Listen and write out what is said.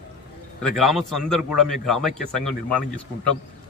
ఇక్కడ గ్రామస్తులందరూ కూడా మేము గ్రామైక్య సంఘం నిర్మాణం చేసుకుంటాం.